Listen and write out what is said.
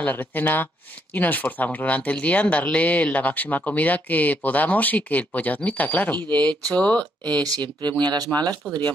la recena y nos esforzamos durante el día en darle la máxima comida que podamos y que el pollo admita, claro. Y de hecho, siempre muy a las malas, podríamos.